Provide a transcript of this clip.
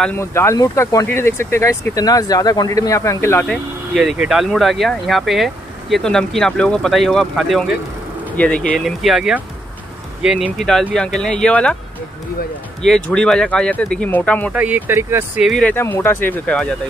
दालमोट का क्वांटिटी देख सकते हैं गाइस, कितना ज़्यादा क्वांटिटी में यहाँ पे अंकल लाते हैं। ये देखिए दालमोट आ गया यहाँ पे है। ये तो नमकीन आप लोगों को पता ही होगा, आप खाते होंगे। ये देखिए ये निमकी आ गया, ये निमकी डाल दिया अंकल ने। ये वाला ये झुड़ी भाजा कहा जाता है। देखिए मोटा मोटा, ये एक तरीके का सेव ही रहता है, मोटा सेव कहा जाता है।